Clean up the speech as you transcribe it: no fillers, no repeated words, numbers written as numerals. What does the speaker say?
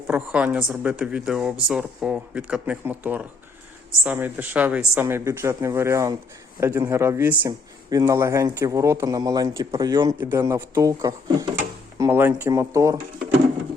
Прохання зробити відеообзор по відкатних моторах. Самий дешевий, самий бюджетний варіант Edinger 8. Він на легенькі ворота, на маленький прийом, іде на втулках, маленький мотор.